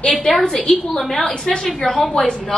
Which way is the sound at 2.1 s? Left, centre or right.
Left.